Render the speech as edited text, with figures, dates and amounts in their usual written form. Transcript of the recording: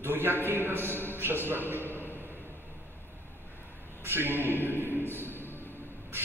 Do jakiej nas przeznaczył. Przyjmijmy więc.